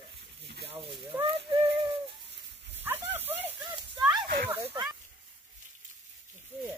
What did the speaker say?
I got pretty good size.